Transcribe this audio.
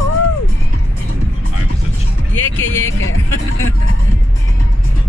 Ajmo sad. Jeke, jeke.